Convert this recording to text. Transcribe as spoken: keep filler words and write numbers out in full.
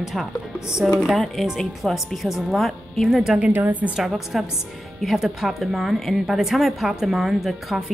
Top. So that is a plus because a lot, even the Dunkin' Donuts and Starbucks cups, you have to pop them on, and by the time I pop them on, the coffee